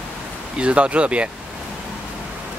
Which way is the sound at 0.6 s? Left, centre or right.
Centre.